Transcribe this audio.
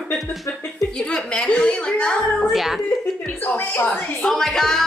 You do it manually like that? Yeah. He's amazing. Oh my god.